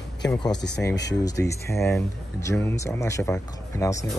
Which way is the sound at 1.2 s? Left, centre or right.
Centre.